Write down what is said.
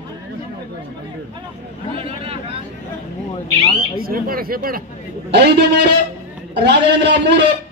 5-3, Raghavendra 3.